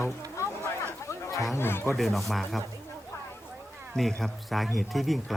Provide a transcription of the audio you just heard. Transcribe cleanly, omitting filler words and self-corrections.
ช้างหนุ่มก็เดินออกมาครับ นี่ครับสาเหตุที่วิ่งกลับ